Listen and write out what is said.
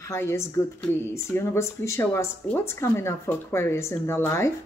Highest good, please. Universe, please show us what's coming up for Aquarius in their life.